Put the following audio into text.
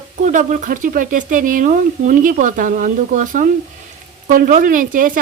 ఎక్కువ డబ్బులు ఖర్చు పెట్టేస్తే నేను మునిగిపోతాను. అందుకోసం కొన్ని రోజులు నేను చేశాను.